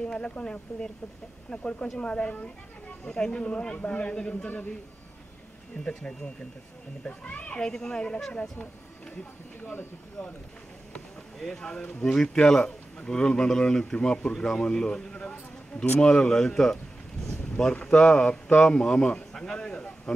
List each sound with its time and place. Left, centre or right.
0.0 s a man's voice: left
5.9 s a man's voice: left
7.6 s speech: centre
8.3 s a child's voice: left
11.3 s speech: centre
17.8 s speech: centre